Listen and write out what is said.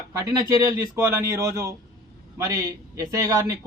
కఠిన చర్యలు తీసుకోవాలని ఈరోజు మరి ఎస్ఐ గారిని.